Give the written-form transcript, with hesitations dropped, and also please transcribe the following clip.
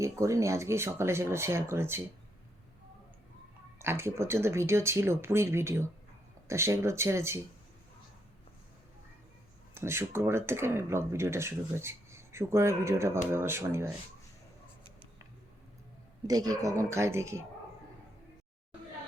করিনি, আজকেই সকালে সেগুলো শেয়ার করেছি। আজকে পর্যন্ত ভিডিও ছিল পুরীর ভিডিও, তা সেগুলো ছেড়েছি। মানে শুক্রবারের থেকে আমি ব্লগ ভিডিওটা শুরু করেছি। শুক্রবারের ভিডিওটা পাবে আবার শনিবারে। দেখি কখন খাই দেখি।